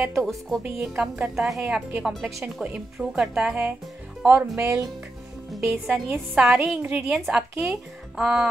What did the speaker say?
तो उसको भी ये कम करता है, आपके कॉम्प्लेक्शन को इम्प्रूव करता है। और मिल्क, बेसन, ये सारे इंग्रेडिएंट्स आपके